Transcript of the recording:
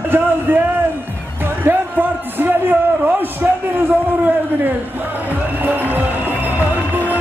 Yapacağız diyen DEM Partisi geliyor. Hoş geldiniz, onur verdiniz.